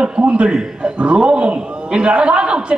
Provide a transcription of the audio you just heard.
கூந்தல் ரோமம் என்று அழகாக உச்சரி.